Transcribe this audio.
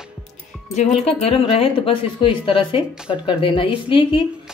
जब हल्का गर्म रहे तो बस इसको इस तरह से कट कर देना, इसलिए कि।